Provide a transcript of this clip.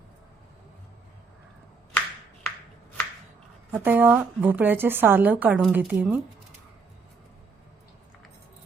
आता या भोपळ्याचे सालं काढून घेते मी.